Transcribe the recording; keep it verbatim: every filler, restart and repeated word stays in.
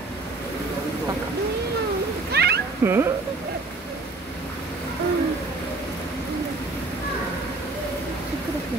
응? 시끄럽게.